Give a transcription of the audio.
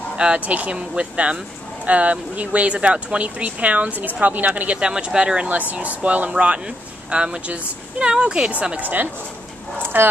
take him with them. He weighs about 23 pounds, and he's probably not going to get that much better unless you spoil him rotten, which is, you know, okay to some extent.